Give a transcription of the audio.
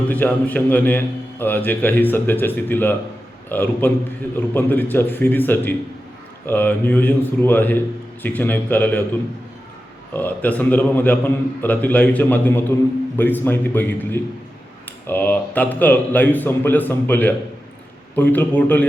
भरतीच्या अनुषंगाने जे काही सध्याच्या स्थितीला रूपांतरितच्या फेरीसाठी नियोजन सुरू आहे शिक्षण आयुक्त कार्यालयातून. त्या संदर्भामध्ये आपण रात्री लाईव्हच्या माध्यमातून बरीच माहिती बघितली. तात्काळ लाईव्ह संपल्या संपल्या पवित्र पोर्टल.